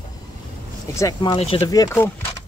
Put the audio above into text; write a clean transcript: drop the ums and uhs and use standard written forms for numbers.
Exact mileage of the vehicle.